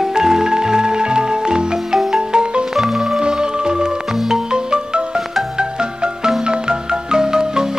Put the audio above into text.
(no speech)